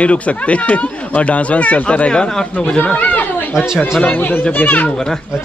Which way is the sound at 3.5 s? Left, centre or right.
Centre.